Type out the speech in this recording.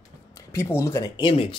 People will look at an image.